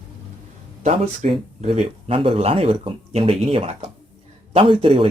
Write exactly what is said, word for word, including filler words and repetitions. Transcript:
Tamil screen review நண்பர்கள் அனைவருக்கும் என்னுடைய இனிய வணக்கம். தமிழ் திரையுலகில்.